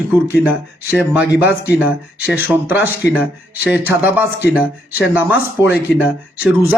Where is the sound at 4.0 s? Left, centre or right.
Centre.